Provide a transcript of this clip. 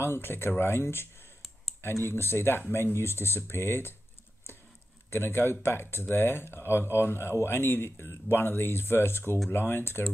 Unclick arrange, and you can see that menu's disappeared. Going to go back to there on or any one of these vertical lines. Go